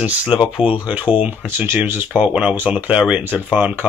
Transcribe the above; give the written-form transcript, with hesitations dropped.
Since Liverpool at home at St James's Park when I was on the player ratings and Fancam.